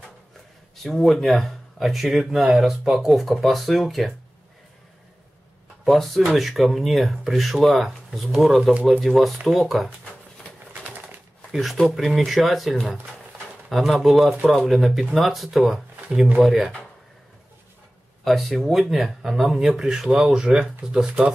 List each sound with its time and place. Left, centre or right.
0.8 s speech: centre
5.9 s speech: centre
9.8 s a sound: centre
10.7 s a sound: right
11.9 s speech: centre
16.1 s speech: centre
16.3 s speech: centre
18.2 s speech: centre